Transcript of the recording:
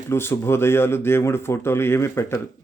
శుభోదయాలు, దేవుడి ఫోటోలు ఏమీ పెట్టరు.